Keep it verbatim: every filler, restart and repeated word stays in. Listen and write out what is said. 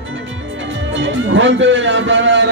खोल दे।